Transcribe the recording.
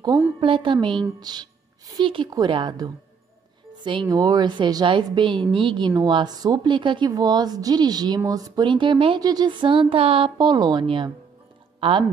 Completamente fique curado. Senhor, sejais benigno à súplica que vós dirigimos por intermédio de Santa Apolônia. Amém.